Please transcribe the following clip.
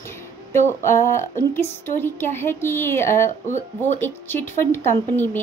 तो उनकी स्टोरी क्या है कि वो एक chit fund company में।